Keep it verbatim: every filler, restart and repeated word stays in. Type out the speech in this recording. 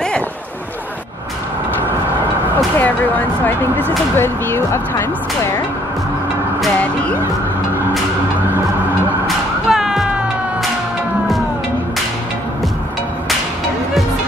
It. Okay, everyone, so I think this is a good view of Times Square. Ready? Wow! Isn't it